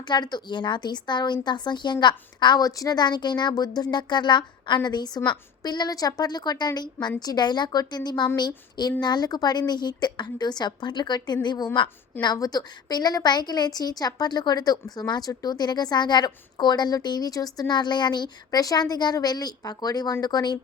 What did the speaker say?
మాట్లాడుతూ ఎలా తీస్తారో ఇంత అసహ్యంగా, ఆ వచ్చిన దానికైనా బుద్ధుండక్కర్లా అన్నది సుమ. పిల్లలు చప్పట్లు కొట్టండి, మంచి డైలాగ్ కొట్టింది మమ్మీ, ఇన్నాళ్లకు పడింది హిట్ అంటూ చప్పట్లు కొట్టింది ఉమ నవ్వుతూ. పిల్లలు పైకి లేచి చప్పట్లు కొడుతూ సుమా చుట్టూ తిరగసాగారు. కోడళ్ళు టీవీ చూస్తున్నారులే అని ప్రశాంతి గారు వెళ్ళి పకోడీ వండుకొని.